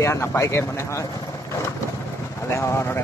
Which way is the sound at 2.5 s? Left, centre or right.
Left.